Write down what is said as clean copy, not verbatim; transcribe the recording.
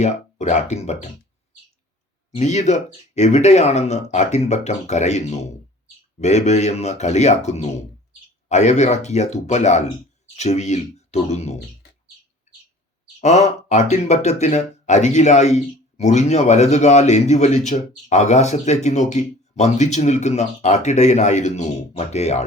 ഒരാട്ടിൻപറ്റം. നീയിത് എവിടെയാണെന്ന് ആട്ടിൻപറ്റം കരയുന്നു, ബേബേ എന്ന് കളിയാക്കുന്നു, അയവിറക്കിയ തുപ്പലാൽ ചെവിയിൽ തൊടുന്നു. ആ ആട്ടിൻപറ്റത്തിന് അരികിലായി മുറിഞ്ഞ വലതുകാൽ ഏന്തിവലിച്ച് ആകാശത്തേക്ക് നോക്കി മന്ദിച്ചു നിൽക്കുന്ന ആട്ടിടയനായിരുന്നു മറ്റേയാൾ.